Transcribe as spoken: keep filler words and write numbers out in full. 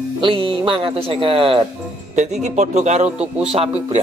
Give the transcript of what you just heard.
lima ratus seket. Jadi iki padha karo tuku sapi.